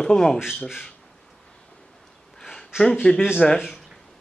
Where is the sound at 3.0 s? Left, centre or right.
Left.